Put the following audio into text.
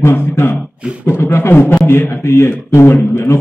Go and sit down. The photographer will come here. I say, yes, don't worry, we are not.